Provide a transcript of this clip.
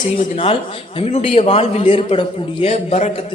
செய்வதனால் நம்முடைய வாழ்வில் ஏற்படக்கூடிய பரக்கத்து.